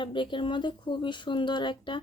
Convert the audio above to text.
ফ্যাব্রিকের মধ্যে খুবই সুন্দর একটা।